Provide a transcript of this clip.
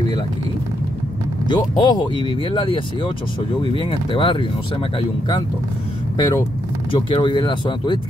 Vivir aquí. Yo, ojo, y viví en la 18, yo viví en este barrio y no se me cayó un canto. Pero yo quiero vivir en la zona turística.